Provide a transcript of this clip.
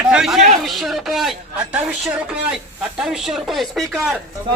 2800 रुपये, 2800 रुपये, 2800 रुपये स्पीकर.